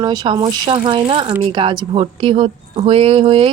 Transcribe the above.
সমস্যা হয় না, আমি গাছ ভর্তি হয়ে হয়েই।